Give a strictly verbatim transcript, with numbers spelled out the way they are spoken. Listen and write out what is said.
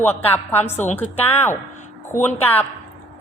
วกกับความสูงคือ เก้า คูณกับ